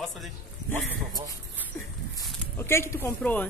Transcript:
Mostra ali. Mostra pra vovó. O que que tu comprou?